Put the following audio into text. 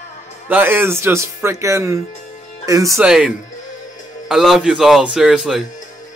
That is just freaking insane. I love you all, seriously.